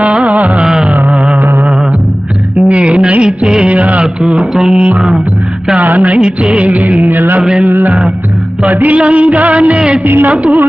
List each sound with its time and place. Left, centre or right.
0.0 s music: right
0.6 s a sound: centre
2.6 s music: right
4.0 s music: centre
5.8 s music: right
6.1 s music: centre
10.0 s music: right
10.3 s music: right